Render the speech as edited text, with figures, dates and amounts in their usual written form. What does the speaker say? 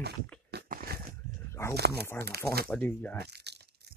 I hope I'm gonna find my phone if I do, guys.